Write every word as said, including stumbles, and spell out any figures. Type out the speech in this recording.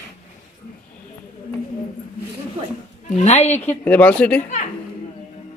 নাই। বালসিটি।